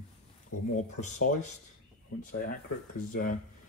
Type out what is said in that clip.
Or more precise. I wouldn't say accurate because